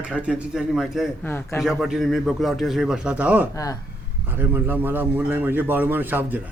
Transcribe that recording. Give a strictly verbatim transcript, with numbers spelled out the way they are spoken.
खरं त्यांची त्यांनी माहिती आहे. हा, काय? तुझ्या पाटील मी बकुला हॉटेल बसला होता हो. हा. अरे म्हटला, मला मूल नाही म्हणजे बाळूमान शाप दिला.